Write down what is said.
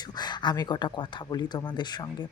আমি কটা কথা বলি তোমাদের সঙ্গে।